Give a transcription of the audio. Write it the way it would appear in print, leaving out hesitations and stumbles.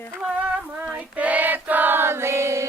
Ламайте. Коли.